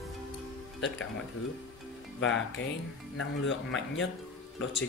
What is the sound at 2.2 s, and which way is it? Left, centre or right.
A man's voice, left.